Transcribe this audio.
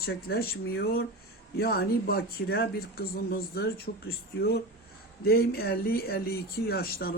Gerçekleşmiyor. Yani bakire bir kızımızdır. Çok istiyor. Deyim 50-52 yaşları.